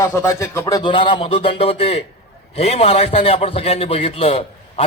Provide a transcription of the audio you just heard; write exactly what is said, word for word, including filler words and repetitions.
स्वतःचे कपडे धुणारा मधु दंडवते हेही महाराष्ट्राने आपण सगळ्यांनी बघितलं.